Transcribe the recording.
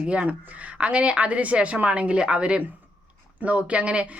അങ്ങനെ അതിന് ശേഷമാണെങ്കിൽ അവർ നോക്കി അങ്ങനെ.